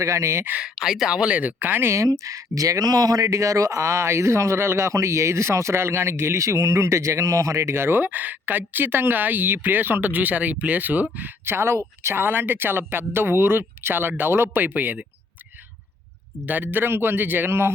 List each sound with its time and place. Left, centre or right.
0.0 s speech: right
0.6 s speech: centre; by 1.9 s right
1.9 s speech: right
16.5 s speech: right